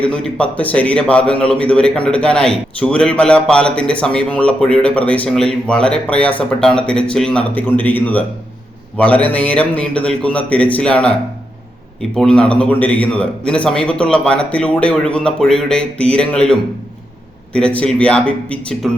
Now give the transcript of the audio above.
210 ശരീരഭാഗങ്ങളും ഇതുവരെ കണ്ടെടുക്കാനായി. ചൂരൽമല പാലത്തിന്റെ സമീപമുള്ള പുഴയുടെ പ്രദേശങ്ങളിൽ വളരെ പ്രയാസപ്പെട്ടാണ് തിരച്ചിൽ നടത്തിക്കൊണ്ടിരിക്കുന്നത്. വളരെ നേരം നീണ്ടു നിൽക്കുന്ന തിരച്ചിലാണ് ഇപ്പോൾ നടന്നുകൊണ്ടിരിക്കുന്നത്. ഇതിന് സമീപത്തുള്ള വനത്തിലൂടെ ഒഴുകുന്ന പുഴയുടെ തീരങ്ങളിലും തിരച്ചിൽ വ്യാപിപ്പിച്ചിട്ടുണ്ട്.